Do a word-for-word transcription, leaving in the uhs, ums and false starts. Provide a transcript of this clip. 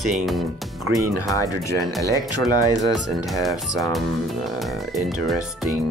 Green hydrogen electrolyzers and have some uh, interesting.